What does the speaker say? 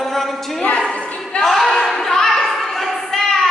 Wrong too? Yeah, just keep going. Your dog is gonna get sad.